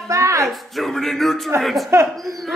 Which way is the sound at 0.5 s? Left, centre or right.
Centre.